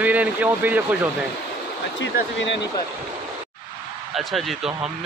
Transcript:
क्यों फिर ये खुश होते हैं, अच्छी तस्वीरें नहीं पर। अच्छा जी, तो हमने।